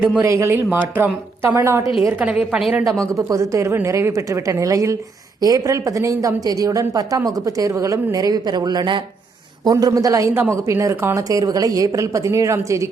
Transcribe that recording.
விடுமுறைகளில் மாற்றம். தமிழ்நாட்டில் ஏற்கனவே 12ஆம் வகுப்பு பொதுத் தேர்வு நிறைவு பெற்றுவிட்ட நிலையில் ஏப்ரல் 15ஆம் தேதியுடன் 10ஆம் வகுப்பு தேர்வுகளும் நிறைவு பெறவுள்ளன. 1 முதல் 5ஆம் வகுப்பினருக்கான தேர்வுகளை ஏப்ரல் 17ஆம் தேதி.